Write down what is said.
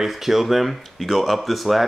Kill them. You go up this ladder.